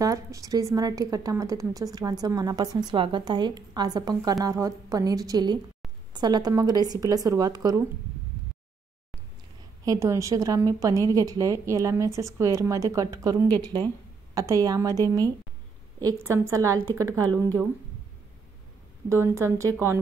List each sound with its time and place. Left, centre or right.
0.0 s a woman's voice: centre
9.8 s a woman's voice: centre
19.0 s a woman's voice: centre